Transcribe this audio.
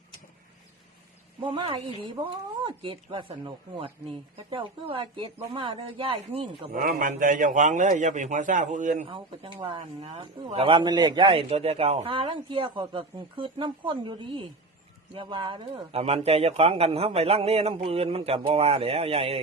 บ่มาอีหลีบ่ 7 ว่าสนุกงวดนี้ เขาเจ้าคือว่า 7 บ่มาเด้อยาย ยิ่งก็บ่ อ๋อ มั่นใจเจ้าของเลย อย่าไปหัวซาผู้อื่น เอาก็จังว่านะ คือว่า แต่ว่ามันเลขยายตัวเดียวเก่า หาลางเที่ยข้อยก็คิดนำคนอยู่ดี อย่าว่าเด้อ มั่นใจเจ้าของ คันเฮาไปลังเลนำผู้อื่นมันก็บ่ว่าแล้วยายเอ้ย